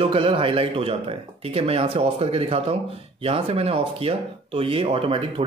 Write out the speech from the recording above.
Colour highlight हो जाता है। ठीक है, मैं यहाँ से ऑफ करके दिखाता हूँ। यहाँ से मैंने ऑफ किया तो ये ऑटोमेटिक थोड़ी।